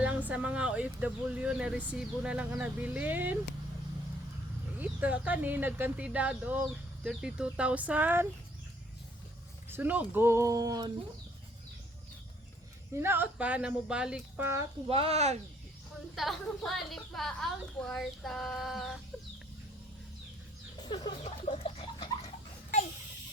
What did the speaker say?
Lang sa mga OFW na resibo na lang ang nabilin. Ito kani nagkantidad og 32,000. Sunugon. Hinaot pa na mobalik pa tuwag. Unta balik pa ang kwarta.